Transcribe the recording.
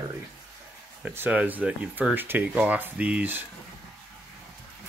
It says that you first take off these.